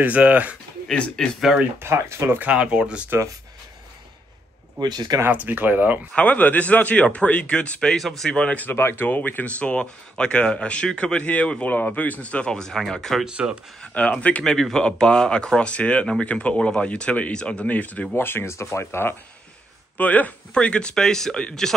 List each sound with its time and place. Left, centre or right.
0.0 s speech: right
0.8 s speech: centre
1.4 s speech: centre
1.8 s speech: right
2.5 s speech: centre
4.7 s speech: right
5.3 s speech: right
6.1 s speech: left
8.6 s speech: left; by 13.2 s centre
13.2 s speech: centre
13.9 s speech: centre
14.4 s speech: centre
18.1 s speech: left
20.0 s speech: left